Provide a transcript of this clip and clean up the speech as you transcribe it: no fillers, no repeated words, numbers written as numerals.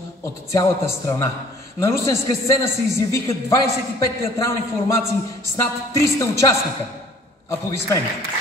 От цялата страна. На русенска сцена се изявиха 25 театрални формации с над 300 участника. Аплодисменти!